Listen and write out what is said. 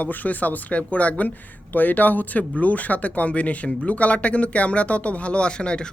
অবশ্যই সাবস্ক্রাইব করে রাখবেন। তো এটা হচ্ছে ব্লুর সাথে কম্বিনেশন। ব্লু কালারটা কিন্তু ক্যামেরাতে অত ভালো আসে না, এটা।